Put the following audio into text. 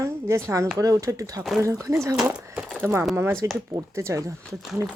যে স্নান করে উঠে একটু ঠাকুরের ওখানে যাবো, তো মাম্মা আজকে একটু পড়তে চাইলো, তো একটুখানি।